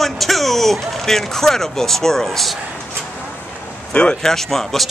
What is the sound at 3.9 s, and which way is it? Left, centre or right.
Speech, left.